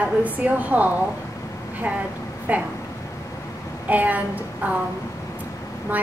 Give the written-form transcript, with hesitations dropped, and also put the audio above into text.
Lucille Hall had found. And my